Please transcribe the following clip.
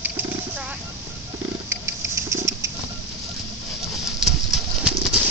Trot.